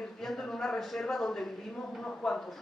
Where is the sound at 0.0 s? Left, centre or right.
Centre.